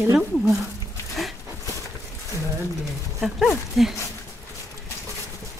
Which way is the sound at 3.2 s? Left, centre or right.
Centre.